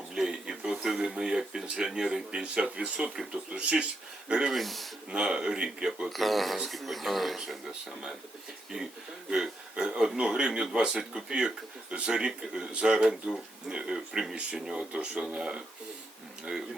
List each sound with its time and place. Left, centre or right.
0.1 s speech: centre
4.5 s speech: centre
5.1 s speech: centre
6.1 s speech: centre
9.3 s speech: centre